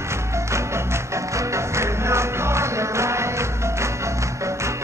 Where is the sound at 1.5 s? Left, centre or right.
Right.